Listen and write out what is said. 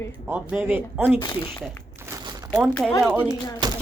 10 meyve 12 işte. 10 TL 12. 12 deyin arkadaşlar.